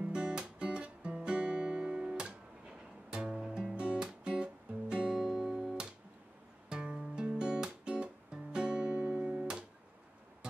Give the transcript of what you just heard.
(no speech)